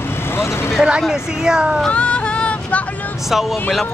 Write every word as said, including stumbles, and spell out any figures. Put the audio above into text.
Đây là anh nghệ sĩ uh... Sau mười lăm.